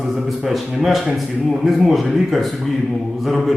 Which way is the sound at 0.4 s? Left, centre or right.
Centre.